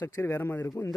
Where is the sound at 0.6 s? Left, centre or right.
Left.